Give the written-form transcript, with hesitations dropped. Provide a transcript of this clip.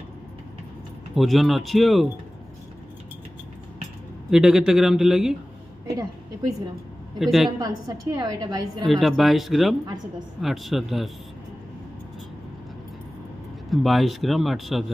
ଓଜନ ଅଛି। ଆଉ ଏଇଟା କେତେ ଗ୍ରାମ ଥିଲା କି? ଏଇଟା 21 ଗ୍ରାମ। 21 ଗ୍ରାମ 560। ଆଉ ଏଇଟା 22 ଗ୍ରାମ। ଏଇଟା 22 ଗ୍ରାମ 810। 810, 22 ଗ୍ରାମ 810।